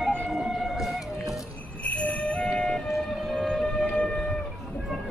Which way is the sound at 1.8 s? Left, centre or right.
Left.